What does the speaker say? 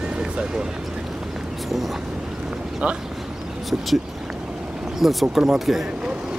国際フォーラム。そうだ。あ？そっち。だってそっから回ってけへん。